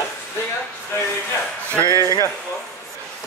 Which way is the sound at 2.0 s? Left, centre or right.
Left.